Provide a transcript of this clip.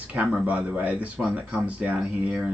Camera, by the way, this one that comes down here.